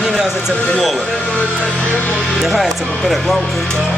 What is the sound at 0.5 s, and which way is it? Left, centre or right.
Music, left.